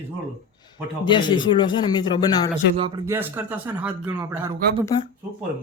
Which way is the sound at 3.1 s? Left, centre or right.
Centre.